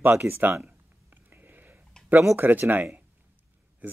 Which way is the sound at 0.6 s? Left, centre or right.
Right.